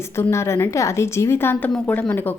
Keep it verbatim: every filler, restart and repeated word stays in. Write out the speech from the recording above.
ఇస్తున్నారు అని అంటే అది జీవితాంతము కూడా మనకు.